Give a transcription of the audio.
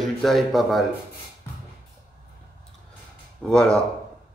Résultat est pas mal. Voilà.